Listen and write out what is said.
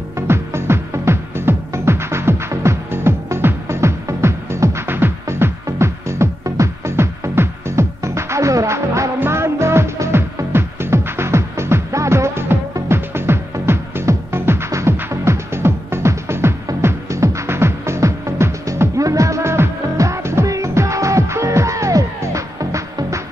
Allora, Armando Dado. You never let me go, play.